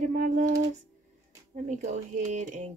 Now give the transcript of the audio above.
My loves, let me go ahead and